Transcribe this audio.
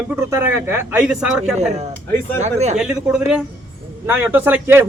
Computer ಉತ್ತಾರ ಆಗಾಕ 5,000 ಕೇಳ್ತಾರೆ. ಎಲ್ಲಿದ್ ಕೊಡುದ್ರಿ? ನಾವ್ ಎಷ್ಟೋ ಸಲ ಕೇಳಿ.